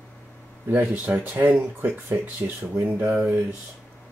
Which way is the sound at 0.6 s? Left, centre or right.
Right.